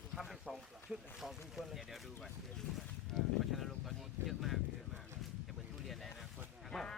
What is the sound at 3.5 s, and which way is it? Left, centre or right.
Speech, centre.